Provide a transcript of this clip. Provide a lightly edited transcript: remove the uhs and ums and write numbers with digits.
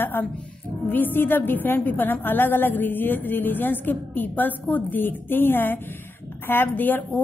We see the different people, हम अलग अलग रिलीजन्स के पीपल्स को देखते हैं, have their.